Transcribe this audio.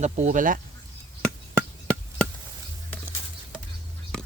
ตะปูไปแล้ว